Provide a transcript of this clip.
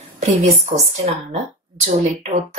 Previous question ആണ്. July 2.